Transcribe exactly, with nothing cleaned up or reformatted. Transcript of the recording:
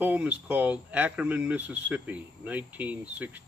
Poem is called Ackerman, Mississippi, nineteen sixty.